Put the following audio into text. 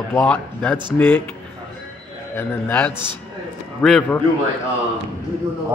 Block, that's Nick, and then that's River.